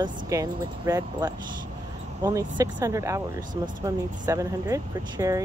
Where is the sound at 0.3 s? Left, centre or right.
Centre.